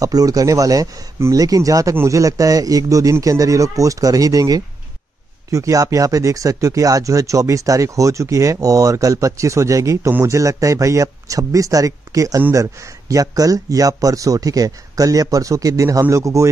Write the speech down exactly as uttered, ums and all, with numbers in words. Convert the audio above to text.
Upload करने वाले हैं। लेकिन जहाँ तक मुझे लगता है एक दो दिन के अंदर ये लोग पोस्ट कर ही देंगे, क्योंकि आप यहाँ पे देख सकते हो कि आज जो है चौबीस तारीख हो चुकी है और कल पच्चीस हो जाएगी। तो मुझे लगता है भाई आप छब्बीस तारीख के अंदर या कल या परसों, ठीक है, कल या परसों के दिन हम लोगों को।